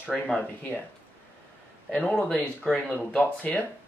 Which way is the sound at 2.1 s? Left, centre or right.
Centre.